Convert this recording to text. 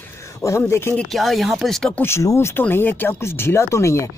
और हम देखेंगे क्या यहाँ पर इसका कुछ लूज तो नहीं है, क्या कुछ ढीला तो नहीं है।